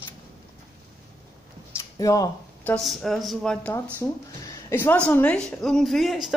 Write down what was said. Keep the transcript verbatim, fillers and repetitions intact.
Ja, das äh, soweit dazu. Ich weiß noch nicht, irgendwie, ich